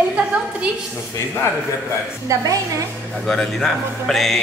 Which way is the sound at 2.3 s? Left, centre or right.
Right.